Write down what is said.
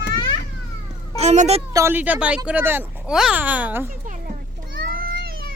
আমাদের ট্রলিটা বাইক করে দেন। ওয়া।